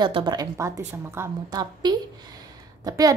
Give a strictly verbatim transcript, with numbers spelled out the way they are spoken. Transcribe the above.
Atau berempati sama kamu. Tapi tapi ada.